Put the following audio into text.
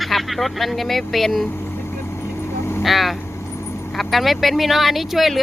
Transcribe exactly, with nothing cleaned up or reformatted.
ขับรถมันก็ไม่เป็น อ่า ขับกันไม่เป็นพี่น้องอันนี้ช่วยเหลือ